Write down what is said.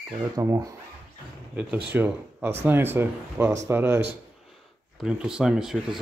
Поэтому это все останется. Постараюсь плинтусами все это.